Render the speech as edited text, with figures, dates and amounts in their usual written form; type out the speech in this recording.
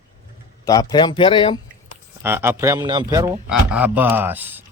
તો આ ફ્રેમ ફેરે એમ, આ ફ્રેમને આમ ફેરવો. આ બસ.